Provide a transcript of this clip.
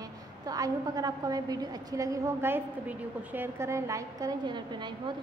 तो I hope अगर आपको हमारी वीडियो अच्छी लगी हो गाइस तो वीडियो को शेयर करें, लाइक करें, चैनल पर नए हो तो।